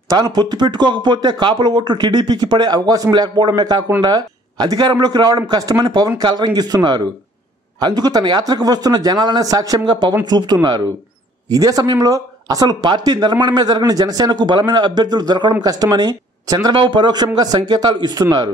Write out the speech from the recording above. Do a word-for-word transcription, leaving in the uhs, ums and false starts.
తాను పొత్తు పెట్టుకోకపోతే కాపుల ఓట్లు టీడీపీకి పడే అవకాశం లేకపోవడమే కాకుండా అధికారంలోకి రావడం కష్టమని పవన్ కలరింగిస్తున్నారు. అందుకు తన యాత్రకు వస్తున్న జనాలనే సాక్ష్యంగా పవన్ చూపుతున్నారు. ఇదే సమయంలో అసలు పార్టీ నిర్మాణమే జరగని జనసేనకు బలమైన అభ్యర్థులు దొరకడం కష్టమని చంద్రబాబు పరోక్షంగా సంకేతాలు ఇస్తున్నారు.